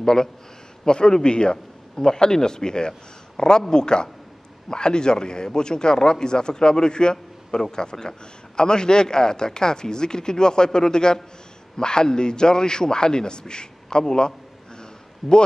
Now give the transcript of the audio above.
بەڵێ مفعول به محل نصبی هەیە. ربك محل جری هەیە. بۆ چونکە رب ئیزافە کرا بەرەو کوێ؟ بەرەو کافەکە. ئەمەش لە یەک ئاەتە کافی ذکر کردووە خوای پەروەردگار، محلی جەڕیش و محلی نەسبیش. قبوڵە؟ بۆ.